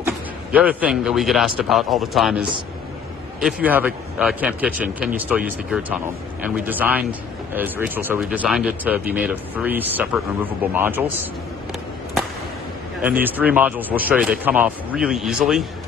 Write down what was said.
The other thing that we get asked about all the time is, if you have a camp kitchen, can you still use the GearTunnel? And we designed, as Rachel said, we designed it to be made of three separate removable modules. And these three modules, we'll show you, they come off really easily.